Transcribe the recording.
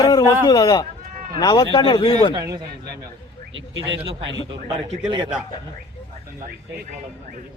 वस्तू दादा, नावात काढणार तुम्ही पण. 41 लोक फायनल करून. बरं, कितीला घेता?